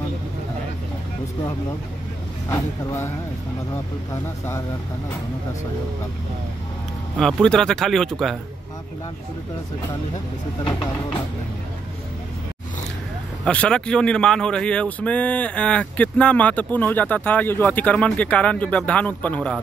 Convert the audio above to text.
उसको हम लोग खाली करवाए हैं। इसमें मधवापुर थाना, साहरघाट थाना दोनों का सहयोग प्राप्त हुआ है। पूरी तरह से खाली हो चुका है? हाँ, फिलहाल पूरी तरह से खाली है, किसी तरह का अवरोध नहीं है। सड़क जो निर्माण हो रही है उसमें कितना महत्वपूर्ण हो जाता था ये जो अतिक्रमण के कारण जो व्यवधान उत्पन्न हो रहा?